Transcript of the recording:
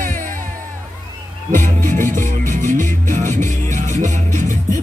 En Cholulita ni hablar.